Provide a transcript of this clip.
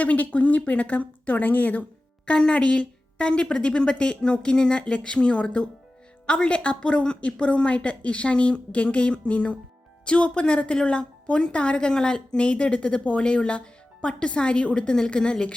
അവന്റെ കുഞ്ഞു പിണക്കം തുടങ്ങിയതും. കണ്ണാടിയിൽ തന്റെ പ്രതിബിംബത്തെ നോക്കി നിന്ന ലക്ഷ്മി ഓർത്തു. അവളുടെ അപ്പുറവും ഇപ്പുറവുമായിട്ട് ഇഷാനിയും ഗംഗയും നിന്നു. ചുവപ്പ് നിറത്തിലുള്ള പൊൻതാരകങ്ങളാൽ നെയ്തെടുത്തത് പോലെയുള്ള പട്ടുസാരി ഉടുത്തു നിൽക്കുന്ന ലക്ഷ്മി.